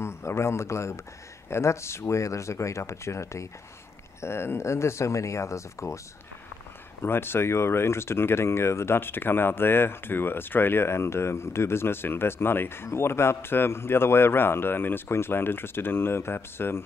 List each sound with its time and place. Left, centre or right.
0.0 s a man's voice: left
7.0 s speech: left